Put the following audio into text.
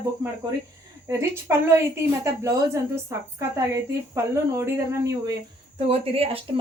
Book ಮಾಡ್ಕೋರಿ. Rich ಪಲ್ಲು ಐತಿ ಮತ್ತು blouse ಅಂತೂ ಸಖತ್ತಾಗೈತಿ. ಪಲ್ಲು ನೋಡಿದ್ರೆ ನೀವು ತಗೋತೀರಿ ಅಷ್ಟು.